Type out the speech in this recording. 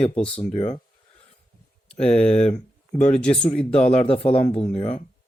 Yapılsın diyor. Böyle cesur iddialarda falan bulunuyor.